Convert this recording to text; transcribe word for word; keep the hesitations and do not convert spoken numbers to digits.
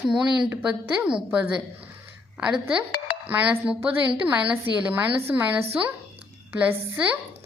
மூணு இன்ட்டு பத்து முப்பது. அடுத்து மைனஸ் முப்பது இன்ட்டு மைனஸ் ஏழு. மைனஸும் மைனஸும் ப்ளஸ்ஸு.